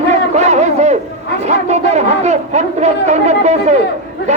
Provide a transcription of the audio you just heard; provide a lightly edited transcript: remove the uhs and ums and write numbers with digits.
করা হয়েছে, ছাত্রদের হাতে টার্গেট করেছে।